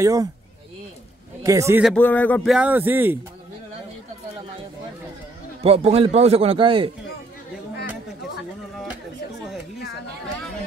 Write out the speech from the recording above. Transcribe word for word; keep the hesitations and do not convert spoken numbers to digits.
Yo. Que sí se pudo haber golpeado, sí. Pon el pausa cuando cae. Llega un momento en que si uno no, el tubo se desliza.